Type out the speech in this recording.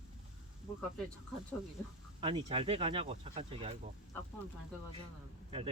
뭘 갑자기 착한 척이죠? 아니, 잘 돼가냐고. 착한 척이 아니고. 딱 보면 잘 돼가잖아요. 잘.